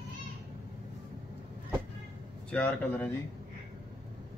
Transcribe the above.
चार कलर है जी।